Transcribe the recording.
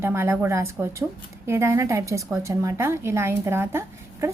అలా కూడా రాసుకోవచ్చు. ఏదైనా టైప్ చేసుకోవచ్చు అనమాట. ఇలా అయిన తర్వాత ఇక్కడ.